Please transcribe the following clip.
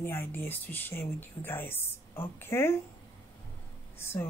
Ideas to share with you guys. Okay, so.